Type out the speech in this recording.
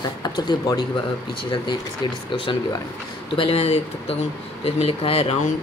अब चलते हैं बॉडी के पीछे चलते हैं इसके डिस्क्रिप्शन के बारे में। तो पहले मैं देख सकता हूँ तो इसमें लिखा है राउंड।